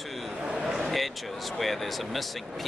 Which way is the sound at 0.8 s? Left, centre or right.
Centre.